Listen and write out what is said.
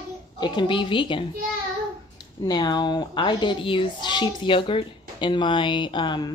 It can be vegan. Now, I did use sheep's yogurt in my